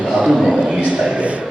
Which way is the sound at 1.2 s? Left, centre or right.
Right.